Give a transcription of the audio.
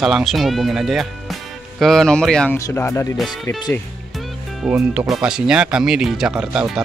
Langsung hubungin aja ya ke nomor yang sudah ada di deskripsi. Untuk lokasinya kami di Jakarta Utara.